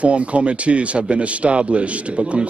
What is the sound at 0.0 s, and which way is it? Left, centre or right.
A man's voice, right.